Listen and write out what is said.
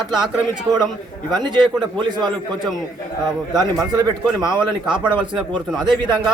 అట్లా ఆక్రమించుకోవడం ఇవన్నీ చేయకుండా పోలీసు వాళ్ళు కొంచెం దాన్ని మనసులో పెట్టుకొని మా వాళ్ళని కాపాడవలసిందిగా కోరుతున్నాం. అదేవిధంగా.